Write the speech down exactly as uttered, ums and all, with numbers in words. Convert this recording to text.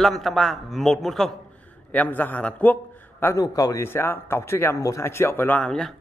Năm tám ba một bốn không. Em giao hàng toàn quốc. Bác nhu cầu thì sẽ cọc trước em một hai triệu về loa nhé.